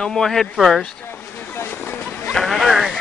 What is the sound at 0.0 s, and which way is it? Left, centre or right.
Speech, centre.